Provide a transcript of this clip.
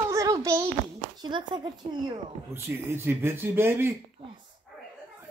A little baby. She looks like a 2-year-old. Was she Itsy Bitsy Baby? Yes.